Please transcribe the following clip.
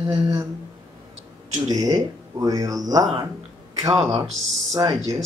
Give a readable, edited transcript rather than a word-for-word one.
Today we will learn color, sizes.